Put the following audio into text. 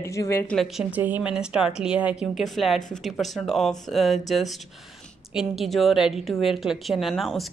Ready to where collection से ही मैंने start लिया है, क्योंकि flat 50% of just इनकी जो ready to where collection है ना, उस।